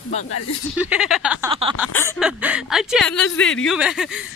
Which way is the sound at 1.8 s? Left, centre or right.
Centre.